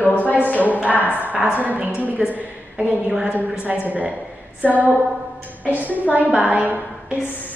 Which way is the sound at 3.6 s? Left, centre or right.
Right.